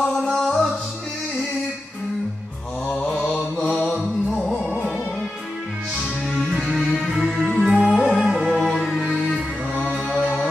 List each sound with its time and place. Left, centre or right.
0.2 s music: centre
3.3 s mantra: centre
4.3 s music: centre
6.5 s music: centre
10.2 s music: centre